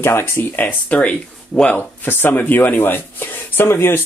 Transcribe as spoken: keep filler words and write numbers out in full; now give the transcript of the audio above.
Galaxy S three. Well, for some of you anyway. Some of you are